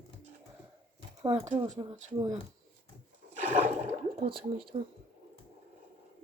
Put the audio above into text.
A, tego już nie potrzebuję. Po co mi to?